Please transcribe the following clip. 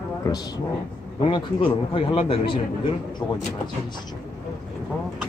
그렇습니다. 뭐 용량 큰 거 넉넉하게 할란다 그러시는 분들은 저거 이제 많이 찾으시죠. 그리고.